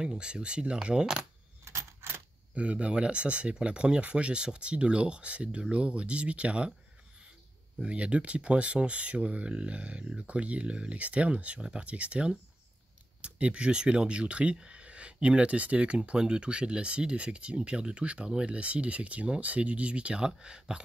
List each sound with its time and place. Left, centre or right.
0.0 s speech: right
2.0 s a sound: right
2.5 s speech: right
7.8 s speech: right
20.2 s speech: centre